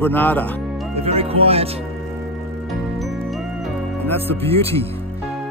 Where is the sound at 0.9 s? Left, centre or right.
Centre.